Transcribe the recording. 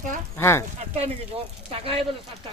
হ্যাঁ। 7টা নিয়ে গেছে, ওর টাকা এবারে 7টা।